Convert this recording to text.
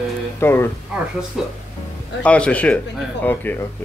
多少？24。24。Okay.